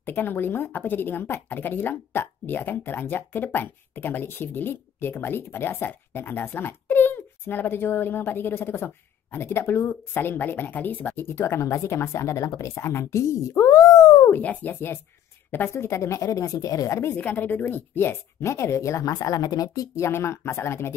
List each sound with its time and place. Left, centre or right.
0.0 s speech: left
14.2 s speech: left
17.2 s speech: centre; by 19.9 s left
20.0 s speech: left